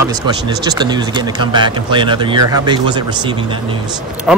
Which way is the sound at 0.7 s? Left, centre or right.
Centre.